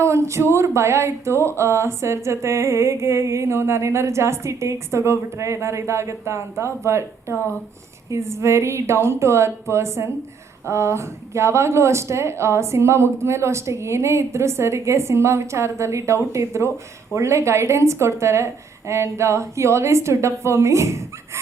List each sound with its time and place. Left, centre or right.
0.0 s a woman's voice: right